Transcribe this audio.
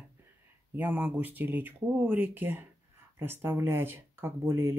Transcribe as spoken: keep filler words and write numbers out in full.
Я могу стелить коврики, расставлять как более или